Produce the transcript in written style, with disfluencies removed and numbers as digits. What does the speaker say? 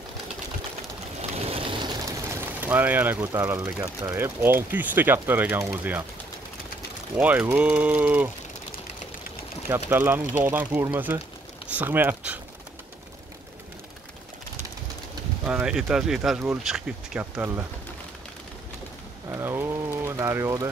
Mana yana ko'tarildi kaptar. 600 ta kaptar ekan o'zi ham. Voy vo. Kaptarlarni uzoqdan ko'rmasa sig'mayapti. Mana etaj etaj bo'lib chiqib ketdi kaptarlar. Mana u naryoqda.